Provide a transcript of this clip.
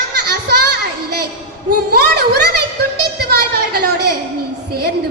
அஸாஅ இலைக். உம்மோடு உறவை துண்டித்து வாழ்பவர்களோடு நீ சேர்ந்து.